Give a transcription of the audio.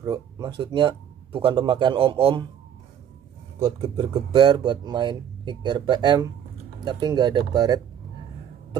Bro. Maksudnya bukan pemakaian om-om buat geber-geber, buat main high RPM, tapi nggak ada baret.